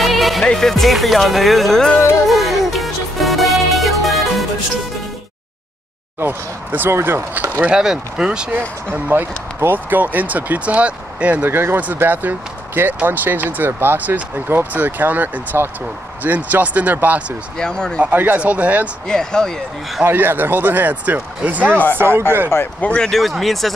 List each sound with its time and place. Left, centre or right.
0.0 s music: centre
0.5 s speech: centre
2.2 s music: centre
6.1 s speech: right
7.6 s speech: centre
8.5 s speech: right
11.4 s speech: right
17.6 s speech: centre
18.0 s speech: right
19.0 s speech: centre
20.0 s speech: right
22.8 s speech: centre